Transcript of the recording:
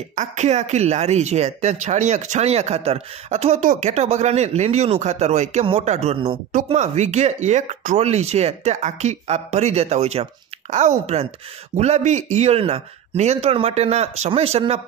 આખે આખી લારી છે તે છાણિયા ખાતર અથવા તો ઘેટા બકરાની લીંડીઓનું ખાતર હોય કે મોટા ઢોરનું, ટૂંકમાં વીઘે એક ટ્રોલી છે તે આખી આ ભરી દેતા હોય છે. આ ઉપરાંત ગુલાબી ઈયળના નિયંત્રણ માટેના સમયસરના